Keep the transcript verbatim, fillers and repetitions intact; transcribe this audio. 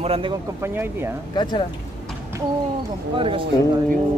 Morandé con compañía hoy día, ¿eh? Cáchala. Oh, compadre, Oh.